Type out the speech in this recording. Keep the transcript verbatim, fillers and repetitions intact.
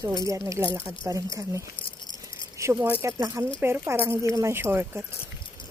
So, yan, naglalakad pa rin kami. Shumorkat na kami, pero parang hindi naman shortcut.